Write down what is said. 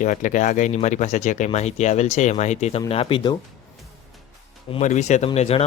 એટલે કે આ ગાયની મારી પાસે જે કંઈ માહિતી આવેલ છે એ માહિતી તમને આપી દઉં. ઉંમર વિશે તમને જણાવું.